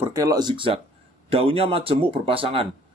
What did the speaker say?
berkelok zigzag. Daunnya majemuk berpasangan.